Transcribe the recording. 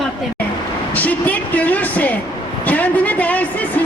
Şiddet görürse, kendini değersiz.